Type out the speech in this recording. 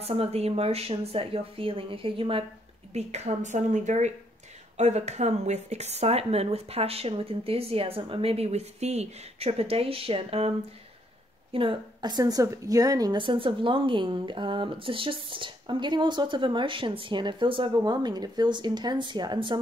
Some of the emotions that you're feeling, okay, you might become suddenly very overcome with excitement, with passion, with enthusiasm, or maybe with fear, trepidation, you know, a sense of yearning, a sense of longing. It's just, I'm getting all sorts of emotions here, and it feels overwhelming and it feels intense here. And some